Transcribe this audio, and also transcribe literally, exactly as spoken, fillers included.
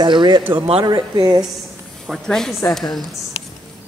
Accelerate to a moderate pace for twenty seconds.